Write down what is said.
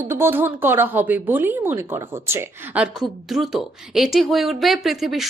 উদ্বোধন করা হবে বলেই মনে করা হচ্ছে। আর খুব দ্রুত এটি হয়ে উঠবে পৃথিবীর।